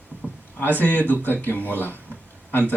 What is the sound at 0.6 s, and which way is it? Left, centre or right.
A man's voice, left.